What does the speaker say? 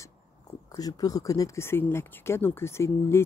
Que je peux reconnaître que c'est une lactuca, donc que c'est une